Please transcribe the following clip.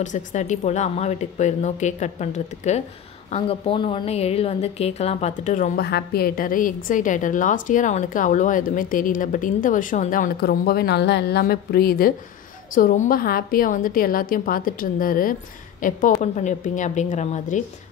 ஒரு 6:30 போல் அம்மா வீட்டுக்கு போயிருந்தோம் கேக் கட் பண்ணுறதுக்கு. அங்கே போன உடனே எழில் வந்து கேக்கெல்லாம் பார்த்துட்டு ரொம்ப ஹாப்பி ஆகிட்டார், எக்ஸைட் ஆகிட்டார். லாஸ்ட் இயர் அவனுக்கு அவ்வளோவா எதுவுமே தெரியல, பட் இந்த வருஷம் வந்து அவனுக்கு ரொம்பவே நல்லா எல்லாமே புரியுது. ஸோ ரொம்ப ஹாப்பியாக வந்துட்டு எல்லாத்தையும் பார்த்துட்டு இருந்தார், எப்போ ஓப்பன் பண்ணி வைப்பீங்க அப்படிங்கிற மாதிரி.